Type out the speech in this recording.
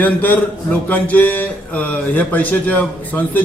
नंतर लोकांचे हे पैशाच्या संस्थे.